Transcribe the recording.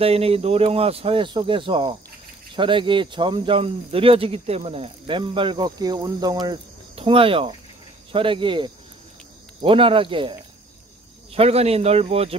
현대인의 노령화 사회 속에서 혈액이 점점 느려지기 때문에 맨발 걷기 운동을 통하여 혈액이 원활하게 혈관이 넓어짐.